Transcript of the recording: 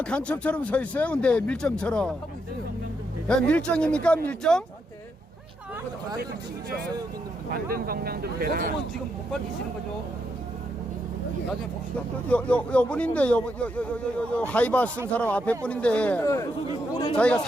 간첩처럼 서 있어요. 근데 밀정처럼. 예, 밀정입니까? 밀정? 반등 성명 좀 대라. 소속은 지금 못 밝히시는 거죠? 나중에 봅시다. 요 분인데, 요 하이바 쓴 사람 앞에 분인데 자기가.